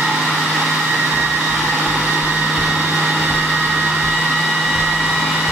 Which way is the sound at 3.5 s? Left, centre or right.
Centre.